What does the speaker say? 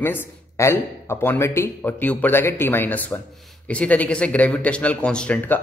Means L upon में T और T ऊपर जाके T minus 1। इसी तरीके से ग्रेविटेशनल कांस्टेंट का।